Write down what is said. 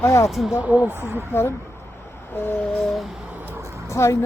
Hayatında olumsuzlukların kaynağı.